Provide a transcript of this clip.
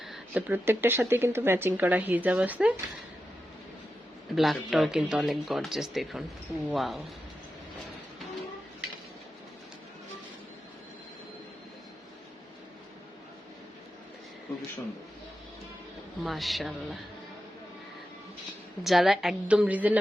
তো প্রত্যেকটার সাথে কিন্তু ম্যাচিং করা হিজাব আছে। ব্ল্যাকটাও কিন্তু অনেক গর্জিয়াস, দেখুন। ওয়াও, খুবই সুন্দর, মাশাআল্লাহ। যারা একদম রিজনেবল।